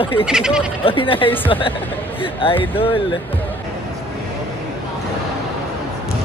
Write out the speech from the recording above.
Oy, nice one. Idol.